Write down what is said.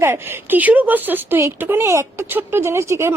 কি শুরু করছিস তুই? একটুখানি একটা ছোট্ট জিনিস।